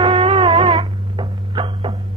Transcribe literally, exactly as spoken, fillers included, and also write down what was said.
(no speech)